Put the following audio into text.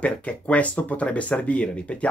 Perché questo potrebbe servire, ripetiamo,